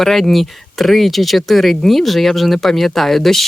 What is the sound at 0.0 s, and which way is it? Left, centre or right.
Speech, centre.